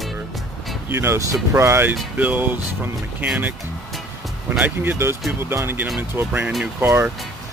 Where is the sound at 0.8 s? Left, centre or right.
Right.